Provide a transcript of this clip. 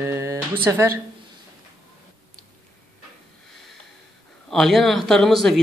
Bu sefer alyan anahtarımızla.